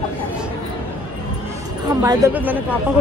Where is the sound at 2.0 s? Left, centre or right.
Centre.